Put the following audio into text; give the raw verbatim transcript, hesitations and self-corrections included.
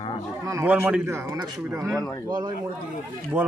বোয়ালমারি। অনেক সুবিধা। বোয়াল।